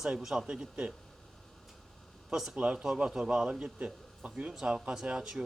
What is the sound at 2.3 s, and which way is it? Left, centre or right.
A man's voice, centre.